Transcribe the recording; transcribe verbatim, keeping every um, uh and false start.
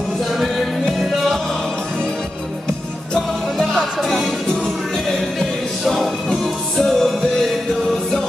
Nous amène l'élan. Combattez tous les méchants pour sauver nos